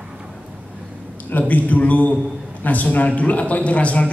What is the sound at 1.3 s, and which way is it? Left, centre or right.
A man's voice, left.